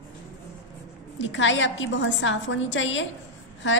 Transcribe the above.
लिखाई आपकी बहुत साफ़ होनी चाहिए। हर।